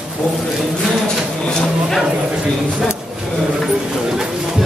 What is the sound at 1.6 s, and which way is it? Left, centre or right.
Speech, centre.